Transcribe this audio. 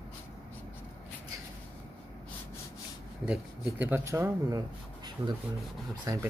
দেখতে পাচ্ছ সুন্দর করে সাইন।